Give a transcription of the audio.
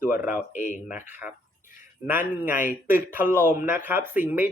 ตัวเราเองนะครับ นั่นไงตึกถล่มนะครับ สิ่งไม่